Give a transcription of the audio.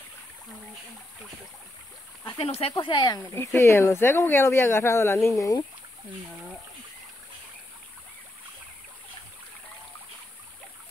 Hasta en los secos se hallan, mire. Sí, en los secos porque ya lo había agarrado la niña ahí. No.